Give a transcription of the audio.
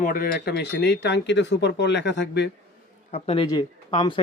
মডেলের একটা মেশিন। এই টাঙ্কিতে সুপার পাওয়ার লেখা থাকবে। আপনার এই যে পাম্প।